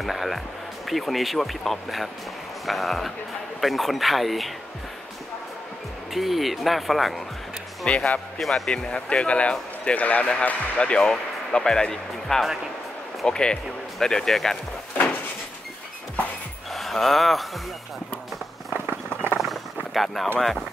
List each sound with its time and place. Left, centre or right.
0.0 s speech: centre
6.1 s speech: centre
7.8 s speech: left
8.4 s speech: centre
8.7 s speech: centre
11.0 s speech: centre
16.7 s speech: centre
19.4 s a sound: centre
20.3 s speech: centre